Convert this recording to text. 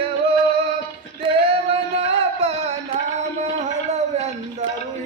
ದೇವನಪ ನಾಮ ಹಲವೆಂದರು.